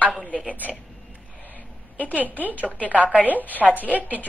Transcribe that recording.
আগুন লেগেছে। এটি একটি যৌক্তিক আকারে সাজিয়ে একটি।